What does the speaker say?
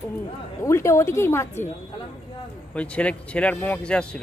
উল্টে ওদিকেই মারছে। ওই ছেলে আর বোমা কিসে আসছিল?